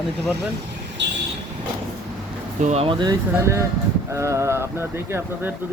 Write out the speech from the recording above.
নিতে পারবেন। তো আমাদের এই চ্যানেলে আপনারা দেখে আপনাদের যদি।